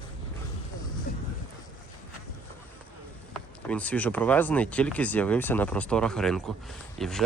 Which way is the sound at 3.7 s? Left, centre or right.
Centre.